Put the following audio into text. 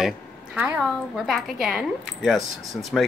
Hi all, we're back again. Yes, since